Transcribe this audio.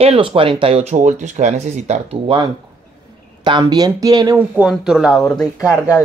en los 48 voltios que va a necesitar tu banco. También tiene un controlador de carga de